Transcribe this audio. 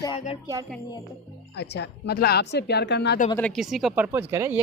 अगर प्यार करनी है तो। अच्छा, मतलब आपसे प्यार करना है तो मतलब किसी को प्रपोज करे, ये।